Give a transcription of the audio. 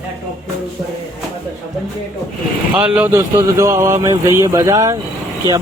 Top floor ઉપર એમાં તો સંબંધ ટોપ. હલો દોસ્તો, તો જો હવે અમે જઈએ બજાર કે.